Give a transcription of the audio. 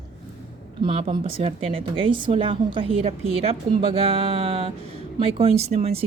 Mga pampaswerte na ito, guys. Wala akong kahirap-hirap. Kumbaga, may coins naman.